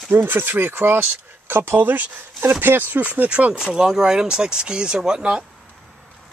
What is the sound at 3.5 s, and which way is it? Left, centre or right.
Speech, centre.